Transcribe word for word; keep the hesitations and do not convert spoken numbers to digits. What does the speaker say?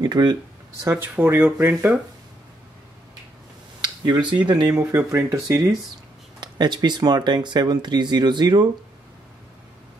It will search for your printer. You will see the name of your printer series, H P Smart Tank seven three zero zero.